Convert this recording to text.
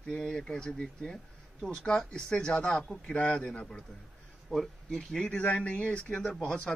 हैं या कैसे देखते हैं, तो उसका इससे ज़्यादा आपको किराया देना पड़ता है। और एक यही डिज़ाइन नहीं है, इसके अंदर बहुत सारे।